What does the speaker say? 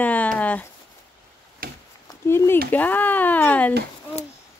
Que legal!